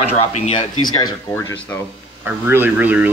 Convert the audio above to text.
Dropping yet. These guys are gorgeous though. I really, really, really